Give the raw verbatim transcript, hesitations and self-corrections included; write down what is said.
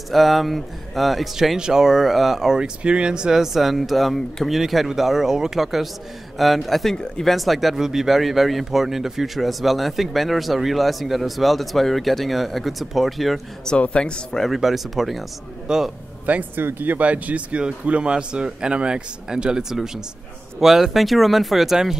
Um, uh, exchange our, uh, our experiences and um, communicate with other overclockers. And I think events like that will be very, very important in the future as well. And I think vendors are realizing that as well. That's why we're getting a, a good support here. So thanks for everybody supporting us. So thanks to Gigabyte, G-Skill, Cooler Master, Enermax and Gelid Solutions. Well, thank you, Roman, for your time.